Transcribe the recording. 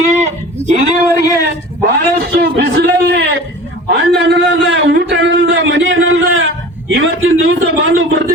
ಇಲ್ಲಿವರೆಗೆ ಬಹಳಷ್ಟು ಬಿಸಿಲಲ್ಲಿ ಹಣ್ಣು ಅನ್ನದ, ಊಟ ಅನ್ನದ, ಮನಿ ಅನ್ನದ ಇವತ್ತಿನ ದಿವಸ ಬಂದು.